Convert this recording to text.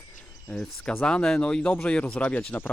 wskazane. No i dobrze je rozrabiać.